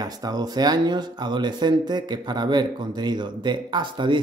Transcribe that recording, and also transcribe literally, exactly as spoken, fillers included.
Hasta doce años, adolescente, que es para ver contenido de hasta